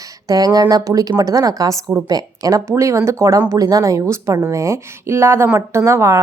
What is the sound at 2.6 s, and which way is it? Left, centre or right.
Speech, right.